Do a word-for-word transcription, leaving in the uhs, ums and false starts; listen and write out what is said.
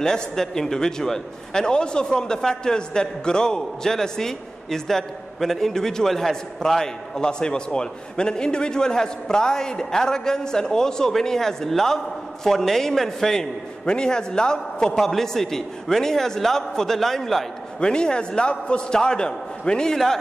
Bless that individual. And also from the factors that grow jealousy is that when an individual has pride, Allah save us all. When an individual has pride, arrogance, and also when he has love for name and fame, when he has love for publicity, when he has love for the limelight, when he has love for stardom, when he